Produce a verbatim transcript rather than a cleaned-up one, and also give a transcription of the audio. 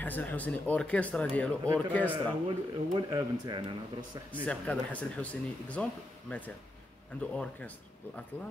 حسن الحسيني اوركسترا ديالو، اوركسترا. هو هو الاب نتاعنا، نهضروا الصح. السي عبد القادر حسن الحسيني exemple مثلا عنده اوركسترا الأطلس.